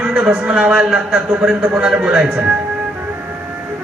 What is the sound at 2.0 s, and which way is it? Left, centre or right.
Speech, centre.